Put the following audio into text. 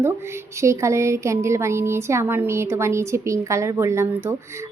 সেই কালারের ক্যান্ডেল বানিয়ে নিয়েছে। আমার মেয়ে তো বানিয়েছে পিঙ্ক কালার, বললাম তো।